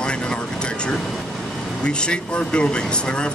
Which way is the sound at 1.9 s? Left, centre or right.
Centre.